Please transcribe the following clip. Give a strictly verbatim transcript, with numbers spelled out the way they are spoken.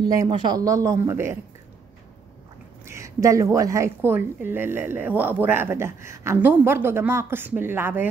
الله ما شاء الله، اللهم بارك. ده اللي هو الهايكول اللي هو أبو رقبة ده. عندهم برضو يا جماعة قسم العبايات.